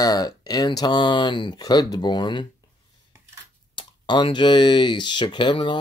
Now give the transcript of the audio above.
Anton Kudborn, Andrei Shakemnov.